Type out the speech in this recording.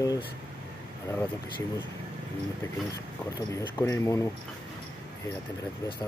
Ahora rato que hicimos unos pequeños cortos videos con el mono. La temperatura está